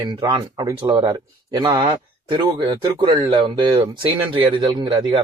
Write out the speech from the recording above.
நின்றான் அப்படின்னு சொல்ல வர்றாரு. ஏன்னா திருக்குறள்ல வந்து செய்நன்றி அறிதல்ங்கிற அதிகாரம்.